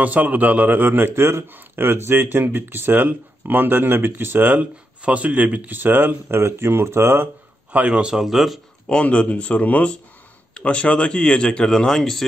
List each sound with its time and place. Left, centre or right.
0.0 s a man's voice: right
1.5 s speech: right
4.6 s speech: right
5.8 s a man's voice: right
6.2 s speech: right
7.7 s speech: right; by 8.5 s centre
8.8 s speech: left; by 12.3 s centre